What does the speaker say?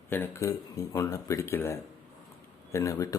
எனக்கு நீ உன்னை பிடிக்கல, என்னை விட்டு.